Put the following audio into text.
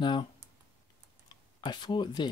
Now, I thought